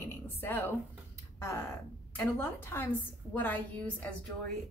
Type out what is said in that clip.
So, and a lot of times what I use as jewelry